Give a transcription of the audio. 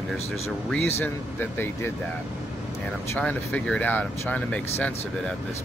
There's a reason that they did that, and I'm trying to figure it out. I'm trying to make sense of it at this